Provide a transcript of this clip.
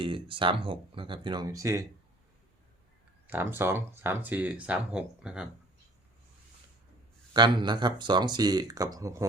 36นะครับพี่น้อง FC 32 34 36นะครับ กันนะครับ24กับ66